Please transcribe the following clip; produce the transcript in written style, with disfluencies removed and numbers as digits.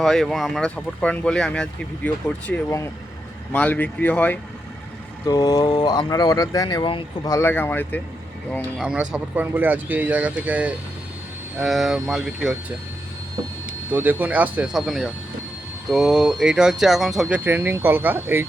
হয় এবং আপনারা সাপোর্ট করেন বলে আমি আজকে ভিডিও করছি এবং মাল বিক্রি হয়। তো আপনারা অর্ডার দেন এবং খুব ভালো লাগে আমার এতে, এবং আপনারা সাপোর্ট করেন বলে আজকে এই জায়গা থেকে মাল বিক্রি হচ্ছে। তো দেখুন, আসছে, সাবধানে যাও। তো এইটা হচ্ছে এখন সবচেয়ে ট্রেন্ডিং কলকা। এই।